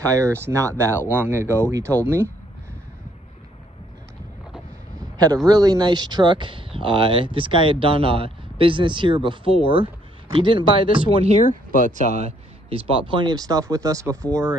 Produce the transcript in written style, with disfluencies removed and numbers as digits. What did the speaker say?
Tires not that long ago, he told me. Had a really nice truck. This guy had done a business here before. He didn't buy this one here, but he's bought plenty of stuff with us before.